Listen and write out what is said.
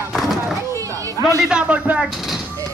Nollie double peg.